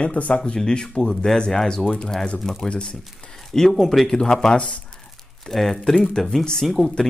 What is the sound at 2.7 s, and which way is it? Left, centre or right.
Speech, left.